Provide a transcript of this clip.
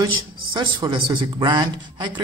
Search for the specific brand.